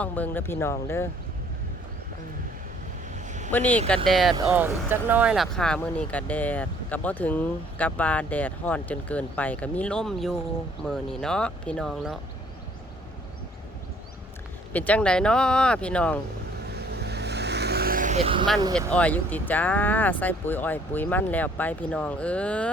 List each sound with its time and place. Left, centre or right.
0.0 s speech: centre
3.2 s vehicle: right
3.5 s speech: centre
14.7 s speech: centre
16.7 s vehicle: right
18.9 s speech: centre